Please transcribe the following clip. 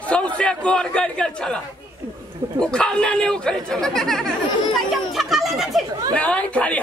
सौंसे गोर गड़ गेल छला, उखाड़ने नहीं उखड़े छला। ठका लेने छी। नहीं खाली।